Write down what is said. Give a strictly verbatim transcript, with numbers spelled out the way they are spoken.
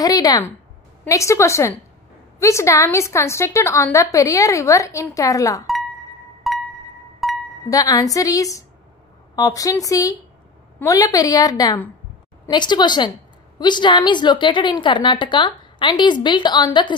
Tehri Dam. Next question. Which dam is constructed on the Periyar River in Kerala? The answer is option C, Mullaperiyar Dam. Next question. Which dam is located in Karnataka and is built on the